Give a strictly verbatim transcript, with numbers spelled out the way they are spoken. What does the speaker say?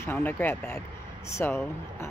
Found a grab bag. So. Uh,